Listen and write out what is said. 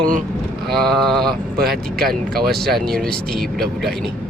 Perhatikan kawasan universiti budak-budak ini.